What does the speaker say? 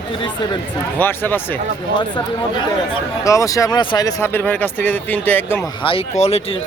376। WhatsApp আছে? হোয়াটসঅ্যাপের মধ্যে আছে। তো অবশ্যই আপনারা চাইলে সাব্বির ভাইয়ের কাছ থেকে যে তিনটে একদম হাই কোয়ালিটির।